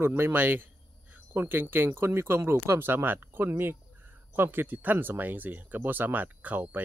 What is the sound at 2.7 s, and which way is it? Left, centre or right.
Speech, right.